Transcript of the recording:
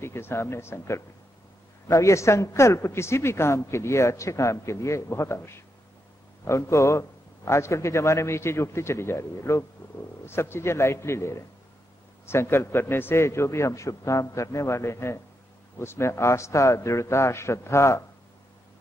के सामने संकल्प। ना ये संकल्प किसी भी काम के लिए, अच्छे काम के लिए बहुत आवश्यक। और उनको आजकल के जमाने में ये चीज उठती चली जा रही है, लोग सब चीजें लाइटली ले रहे हैं। संकल्प करने से जो भी हम शुभ काम करने वाले हैं उसमें आस्था, दृढ़ता, श्रद्धा।